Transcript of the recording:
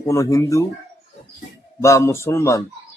কোনো হিন্দু বা মুসলমান।